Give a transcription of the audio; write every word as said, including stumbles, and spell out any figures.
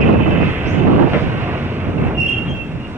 (no speech)